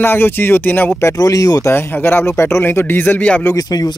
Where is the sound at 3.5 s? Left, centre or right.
Left.